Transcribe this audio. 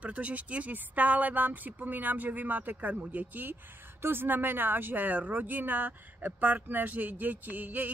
Protože štíři, stále vám připomínám, že vy máte karmu dětí. To znamená, že rodina, partneři, děti, jejich